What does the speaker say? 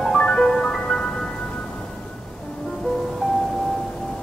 (no speech)